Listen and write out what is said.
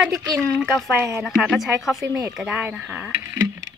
ที่กินกาแฟนะคะ ก็ใช้ Coffee Mate ก็ได้นะคะ